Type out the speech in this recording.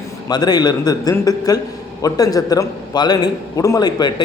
மதுரையிலிருந்து திண்டுக்கல், ஒட்டன்சத்திரம், பழனி, உடுமலைப்பேட்டை.